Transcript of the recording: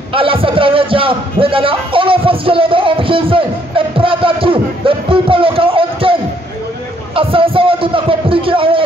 Ala satra wi e dya, wi e go na olo verschillende omgeving e prati a tru. Den pipel no kan ontken. A sani san wi e du taki wi e preiki a